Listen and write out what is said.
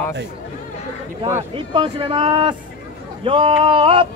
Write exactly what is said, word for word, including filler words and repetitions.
じゃあ一本締めます。よー。